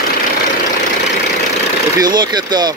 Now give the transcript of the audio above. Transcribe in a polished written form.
If you look at the